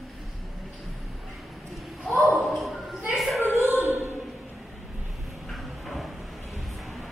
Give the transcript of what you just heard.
Oh, there's a balloon!